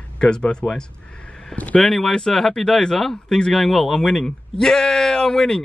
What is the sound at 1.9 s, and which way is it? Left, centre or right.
Speech, centre.